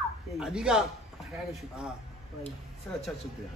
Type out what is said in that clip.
Adiga. Kaaga shub. Ah. Isagaa charge soo diray.